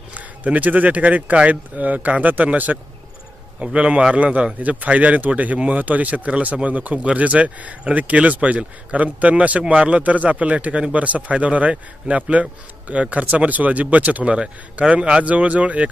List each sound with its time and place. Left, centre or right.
0.1 s speech: right
3.6 s a man's voice: right
12.3 s a man's voice: right
15.2 s speech: right